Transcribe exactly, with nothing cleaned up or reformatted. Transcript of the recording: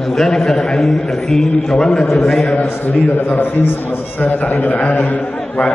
من ذلك الحين تولت الهيئة مسؤولية ترخيص مؤسسات التعليم العالي.